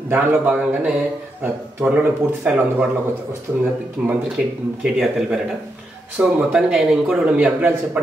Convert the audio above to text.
దానిలో భాగంగానే త్వరలోనే పూర్తి స్థాయిలో అందుబాటులోకి వస్తుందని మంత్రి కేటీఆర్ తెలిపారట. సో మొత్తానికి ఆయన ఇంకోటి కూడా మీ అభిప్రాయాలు చెప్పండి.